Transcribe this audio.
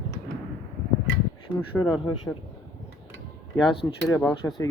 Şimdi şöyle arkadaşlar. Yasin içeriye balık.